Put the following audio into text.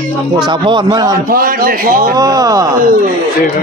Ủa, sáo Phon ꞌmá hả? Phon. Ồ.